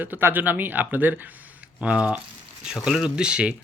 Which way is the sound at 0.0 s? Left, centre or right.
Right.